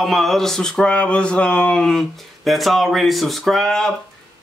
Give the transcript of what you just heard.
All my other subscribers that's already subscribed.